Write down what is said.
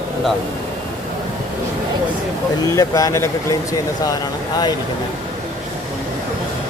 ഉണ്ടോ? വലിയ പാനലൊക്കെ ക്ലീൻ ചെയ്യുന്ന സാധനമാണ് ആ ഇരിക്കുന്നത്.